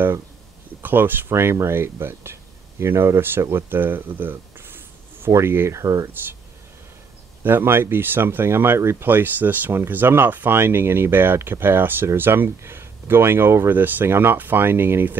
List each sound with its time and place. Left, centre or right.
0.8 s speech: right
7.4 s speech: right